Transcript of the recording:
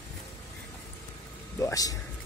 Дощ.